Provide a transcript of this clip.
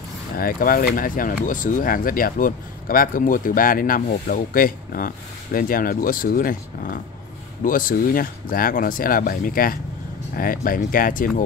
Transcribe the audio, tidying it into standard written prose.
Đấy, các bác lên mã xem là đũa sứ, hàng rất đẹp luôn. Các bác cứ mua từ 3 đến 5 hộp là ok. Đó, lên cho em là đũa sứ này. Đó. Đũa sứ nhá, giá của nó sẽ là 70k. Đấy, 70k trên hộp.